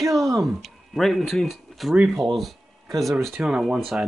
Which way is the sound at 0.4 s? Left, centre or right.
Centre.